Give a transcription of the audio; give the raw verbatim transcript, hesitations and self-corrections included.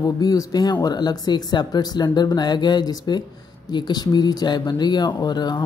वो भी उस पर हैं और अलग से एक सेपरेट सिलेंडर बनाया गया है जिस पे ये कश्मीरी चाय बन रही है। और।